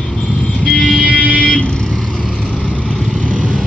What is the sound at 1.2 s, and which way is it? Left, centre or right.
Vehicle, left.